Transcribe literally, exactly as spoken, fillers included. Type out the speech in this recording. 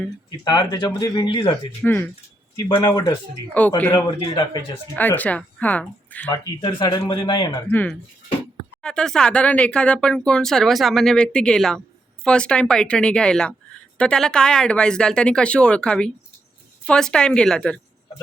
ती तार त्याच्यामध्ये विणली जाते ती हम्म. ती बनावट असते ती ओके. पदरावरती टाकायची असली तर. अच्छा, हां. बाकी इतर साड्यांमध्ये नाही येणार. हम्म. आता साधारण एखादा पण कोण सर्वसामान्य व्यक्ती गेला फर्स्ट टाइम पैठणी घ्यायला, तर त्याला काय ॲडवाईस द्याल? त्यांनी कशी ओळखावी फर्स्ट टाइम गेला तर?